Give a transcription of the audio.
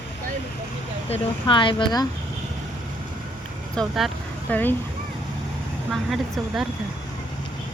तर हा आहे बघा चवदार तळे, महाड चवदार तळे.